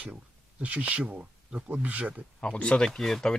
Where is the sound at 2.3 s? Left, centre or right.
Left.